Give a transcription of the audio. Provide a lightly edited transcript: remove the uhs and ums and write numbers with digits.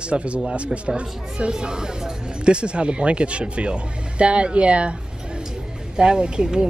Stuff is Alaska stuff. It's so soft. This is how the blanket should feel. That, yeah. That would keep me.